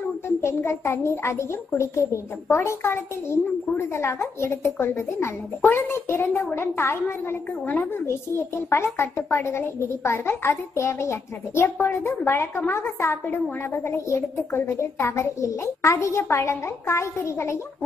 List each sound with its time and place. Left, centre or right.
0.4 s a woman's voice: left
2.5 s a woman's voice: left